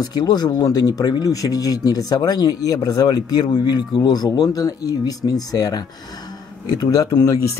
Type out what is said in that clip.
Ложи в Лондоне провели учредительное собрание и образовали первую великую ложу Лондона и Вестминстера. Эту дату многие